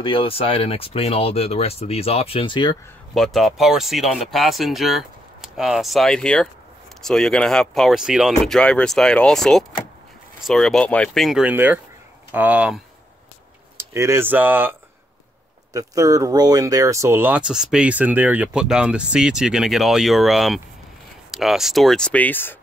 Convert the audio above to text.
The other side and explain all the rest of these options here. But power seat on the passenger side here. So you're gonna have power seat on the driver's side also. Sorry about my finger in there. It is the third row in there, so lots of space in there. You put down the seats, you're gonna get all your storage space.